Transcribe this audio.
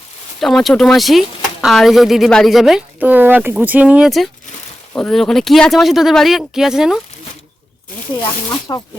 তো আমার ছোটো মাসি আর এই যে দিদি বাড়ি যাবে, তো আর কি গুছিয়ে নিয়েছে। ওদের ওখানে কি আছে মাসি, তোদের বাড়ি কি আছে জানো? এক মাস সব।